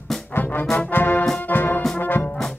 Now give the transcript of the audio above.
(no speech)